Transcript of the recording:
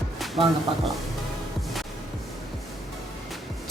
வாங்க பார்க்கலாம்.